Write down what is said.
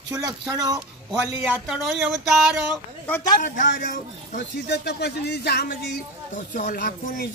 સુલક્ષણો હોલિયા તણો અવતાર તો ધાર તો સિદ્ધ તપસ્વી શામજી તો 100 લાખોની.